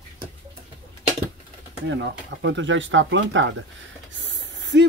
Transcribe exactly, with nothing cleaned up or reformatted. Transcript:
Vendo, ó, a planta já está plantada. Se